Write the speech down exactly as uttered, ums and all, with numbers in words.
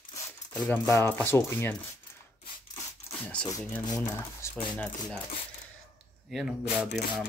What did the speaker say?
Talagang ba pasukin yan. Yan, so ganyan muna. Spray natin lahat. Ayan oh, grabe yung